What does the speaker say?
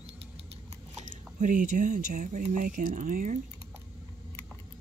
What are you doing, Jack? What are you making? Iron?